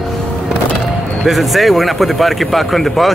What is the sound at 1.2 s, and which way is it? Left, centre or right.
Speech, centre.